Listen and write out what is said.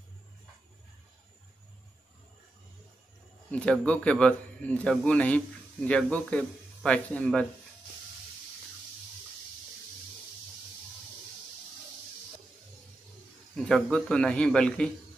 जग्गू के बस जग्गू नहीं, जग्गू के पहचान जग्गू तो नहीं बल्कि।